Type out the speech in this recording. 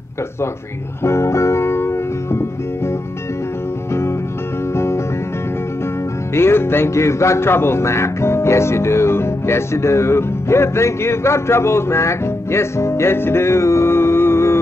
Got a song for you. You think you've got troubles, Mac? Yes, you do. Yes, you do. You think you've got troubles, Mac? Yes, yes, you do.